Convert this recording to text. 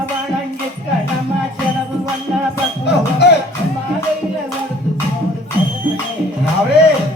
வணங்கிக்கணமா செலவு பண்ண பக்குவம் அம்மா கையில கொடுத்து போடு. அப்படியே.